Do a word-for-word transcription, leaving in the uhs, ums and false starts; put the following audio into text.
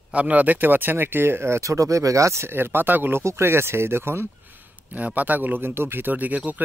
আপনারা দেখতে পাচ্ছেন একটি ছোট পেঁপে গাছ, এর পাতাগুলো কুকড়ে গেছে। এই দেখুন, পাতাগুলো কিন্তু ভিতর দিকে কুকড়ে।